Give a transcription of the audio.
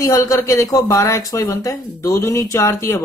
हल करके देखो 12xy बनता है, 2 दूनी 4 3।